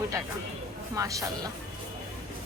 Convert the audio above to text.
টাকা, মাশাল্লাহ।